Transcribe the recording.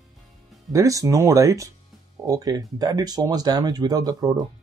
There is no, right? Okay, that did so much damage without the Proto.